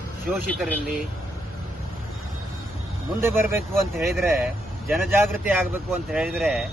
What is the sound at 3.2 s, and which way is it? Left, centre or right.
Speech, centre.